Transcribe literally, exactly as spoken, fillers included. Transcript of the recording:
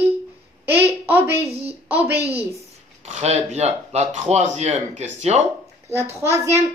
Et obéi- obéissent. Très bien. La troisième question. La troisième.